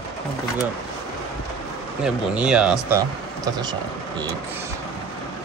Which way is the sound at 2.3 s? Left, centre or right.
Centre.